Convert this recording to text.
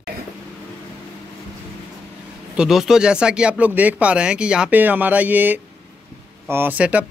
तो दोस्तों जैसा कि आप लोग देख पा रहे हैं कि यहाँ पे हमारा ये सेटअप।